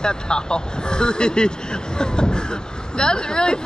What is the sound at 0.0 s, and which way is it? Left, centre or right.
Speech, left.